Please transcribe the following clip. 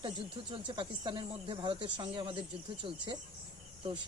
একটা যুদ্ধ চলছে পাকিস্তানের মধ্যে, ভারতের সঙ্গে আমাদের যুদ্ধ চলছে। তো।